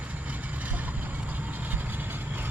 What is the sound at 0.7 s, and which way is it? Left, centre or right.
Vehicle, right.